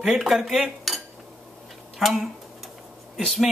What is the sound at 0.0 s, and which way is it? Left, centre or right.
Cutlery, centre.